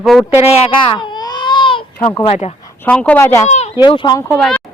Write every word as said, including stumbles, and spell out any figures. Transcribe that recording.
উঠতে নেই একা। শঙ্খ বাজা, শঙ্খ বাজা, কেউ শঙ্খ বাজা।